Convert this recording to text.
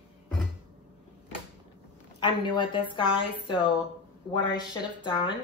I'm new at this, guys, so what I should have done